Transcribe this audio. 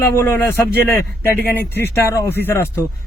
बोलवलं, सब जेल आहे, त्या ठिकाणी 3 स्टार ऑफिसर असतो.